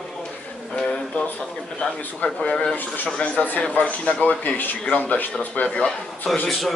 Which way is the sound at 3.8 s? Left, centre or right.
Left.